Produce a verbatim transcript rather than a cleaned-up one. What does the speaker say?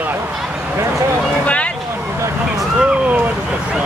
What?